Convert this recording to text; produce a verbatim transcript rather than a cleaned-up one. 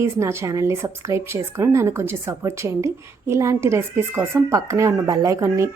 Please నా ఛానల్ని subscribe చేసుకుని నన్ను కొంచెం సపోర్ట్ చేయండి. ఇలాంటి రెసిపీస్ కోసం పక్కనే ఉన్న బెల్ ఐకాన్ని.